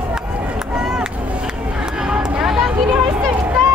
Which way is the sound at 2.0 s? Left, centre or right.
Centre.